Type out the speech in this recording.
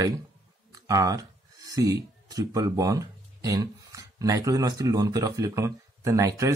R C triple bond N. Nitrogen असतील lone pair of electron, तर nitrile.